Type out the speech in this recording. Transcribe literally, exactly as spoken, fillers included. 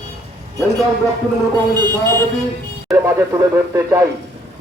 Hemtabad block Trinamool কংগ্রেসের সভাপতি। মাঝে তুলে ধরতে চাই।